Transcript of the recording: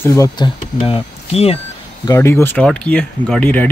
Fill वक्त की है, गाड़ी को स्टार्ट की है, गाड़ी रेडी।